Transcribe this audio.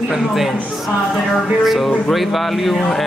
Different things. So great value.